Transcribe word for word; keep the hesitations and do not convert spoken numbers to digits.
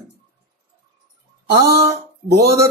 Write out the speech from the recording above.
ആ ബോധ.